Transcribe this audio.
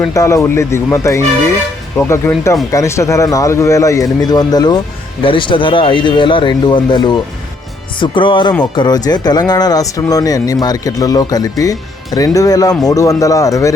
క్వింటాల ఉల్లి దిగుమతి అయింది. ఒక క్వింటం కనిష్ట ధర 4,800, గరిష్ట ధర 5,200. శుక్రవారం ఒక్కరోజే తెలంగాణ రాష్ట్రంలోని అన్ని మార్కెట్లలో కలిపి 2,360.